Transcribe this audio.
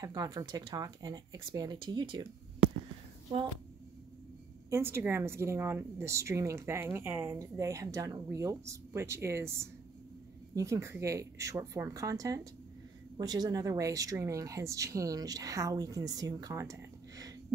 Have gone from TikTok and expanded to YouTube. Well, Instagram is getting on the streaming thing, and they have done Reels, which is you can create short form content, which is another way streaming has changed how we consume content.